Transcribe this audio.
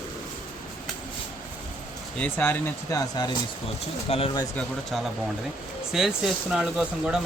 ఏ శారీ నచ్చితే ఆ శారీ తీసుకోవచ్చు. కలర్ వైజ్గా కూడా చాలా బాగుంటుంది. సేల్స్ చేసుకున్న వాళ్ళ కోసం కూడా.